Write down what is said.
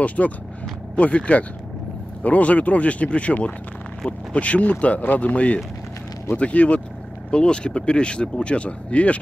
Восток, пофиг как. Роза ветров здесь ни при чем. Вот почему-то, рады мои, вот такие вот полоски поперечные получаются.